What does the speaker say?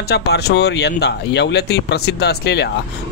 पार्श्वभूमीवर यंदा येवल्यातील प्रसिद्ध असलेल्या.